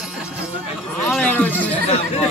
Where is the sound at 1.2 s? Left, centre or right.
Left.